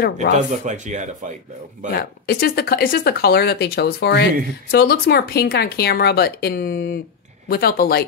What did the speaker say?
It does look like she had a fight though. But yeah, it's just the color that they chose for it. So it looks more pink on camera, but without the light.